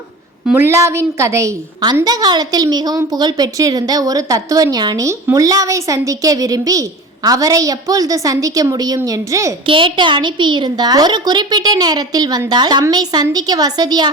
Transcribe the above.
முல்லாவின் கதை. அந்த காலத்தில் மிகவும் புகழ் பெற்றிருந்த ஒரு தத்துவ ஞானி முல்லாவை சந்திக்க விரும்பி அவரை எப்பொழுது சந்திக்க முடியும் என்று கேட்டு அனுப்பியிருந்தார். ஒரு குறிப்பிட்ட நேரத்தில் வந்தால் தம்மை சந்திக்க வசதியாக.